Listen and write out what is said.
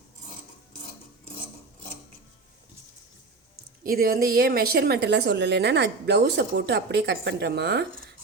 இது வந்து ஏன் மெஷர்மெண்ட்டெல்லாம் சொல்லலைன்னா, நான் ப்ளவுஸை போட்டு அப்படியே கட் பண்ணுறேம்மா.